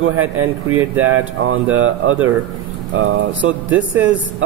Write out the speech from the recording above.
Go ahead and create that on the other. So this is